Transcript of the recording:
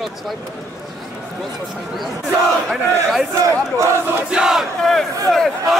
Einer der geilsten Abende.